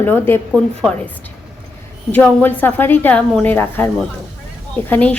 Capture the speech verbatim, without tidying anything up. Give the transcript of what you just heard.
হলো দেবকুণ্ড ফরেস্ট। জঙ্গল সাফারিটা মনে রাখার মতো। এখানেই।